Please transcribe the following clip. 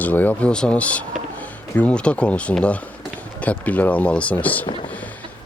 Yapıyorsanız yumurta konusunda tedbirler almalısınız.